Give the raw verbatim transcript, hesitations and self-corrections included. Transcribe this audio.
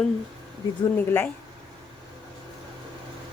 भिजून निघलाय.